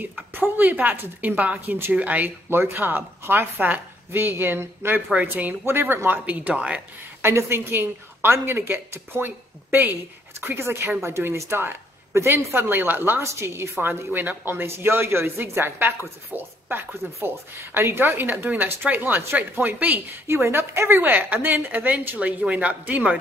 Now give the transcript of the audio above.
Probably about to embark into a low carb, high fat, vegan, no protein, whatever it might be diet. And you're thinking, I'm going to get to point B as quick as I can by doing this diet. But then suddenly, like last year, you find that you end up on this yo-yo zigzag backwards and forth, backwards and forth. And you don't end up doing that straight line straight to point B. You end up everywhere. And then eventually you end up demotivated.